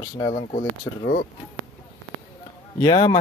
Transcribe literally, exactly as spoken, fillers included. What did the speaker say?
Persneleng kulit jeruk. Ya.